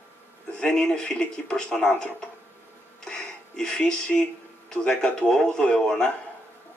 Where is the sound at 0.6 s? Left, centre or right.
Centre.